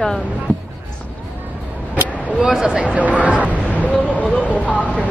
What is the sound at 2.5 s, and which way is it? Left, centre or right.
Speech, centre.